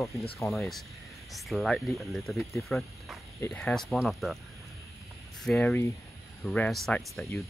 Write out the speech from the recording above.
Swordfinders Corner is slightly a little bit different. It has one of the very rare sights that you